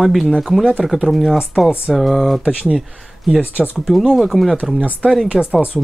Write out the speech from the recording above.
Мобильный аккумулятор, который у меня остался, точнее, я сейчас купил новый аккумулятор, у меня старенький остался, он